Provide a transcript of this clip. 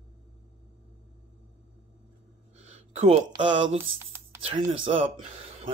Cool. Let's turn this up.